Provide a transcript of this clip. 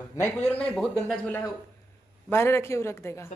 नहीं कुछ नहीं, बहुत गंदा झोला है वो। बाहर रखिए, वो रख देगा।